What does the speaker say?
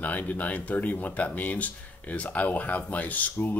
9 to 9:30. And what that means is I will have my School